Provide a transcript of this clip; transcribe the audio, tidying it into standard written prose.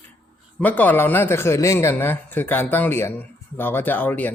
เมื่อก่อนเราน่าจะเคยเล่นกันนะ คือการตั้งเหรียญเราก็จะเอาเหรียญ